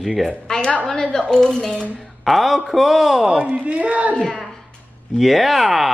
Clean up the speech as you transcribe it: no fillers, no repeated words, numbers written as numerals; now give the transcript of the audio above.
Did you get? I got one of the old men. Oh, cool. Oh, you did? Yeah. Yeah.